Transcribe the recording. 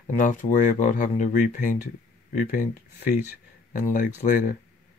and not have to worry about having to repaint feet and legs later.